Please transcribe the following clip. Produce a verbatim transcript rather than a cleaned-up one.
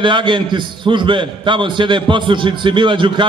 Agenti službe, tamo sjede poslušnici Mila Đukanovića.